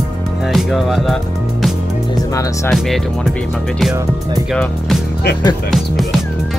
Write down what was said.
There you go, like that. There's a man outside me, I don't want to be in my video. There you go. Thanks for that.